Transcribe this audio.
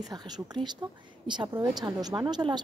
Jesucristo y se aprovechan los vanos de las